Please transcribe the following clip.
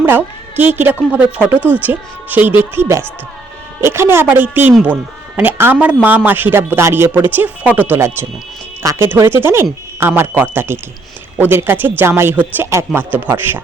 আমরাও কে কীরকমভাবে ফটো তুলছে সেই দেখতেই ব্যস্ত। এখানে আবার এই তিন বোন, মানে আমার মা মাসিরা দাঁড়িয়ে পড়েছে ফটো তোলার জন্য। কাকে ধরেছে জানেন? আমার কর্তাটিকে। ওদের কাছে জামাই হচ্ছে একমাত্র ভরসা।